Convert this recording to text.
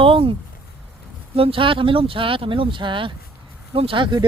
ลง ร่มช้าทำให้ร่มช้าทำให้ร่มช้า ร่มช้าคือเดิน